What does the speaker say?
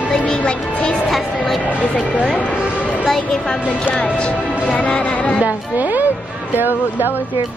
Like being like taste tester, like is it good? Like if I'm the judge. Da, da, da, da. That's it? That was your